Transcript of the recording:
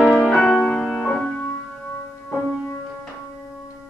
(no speech)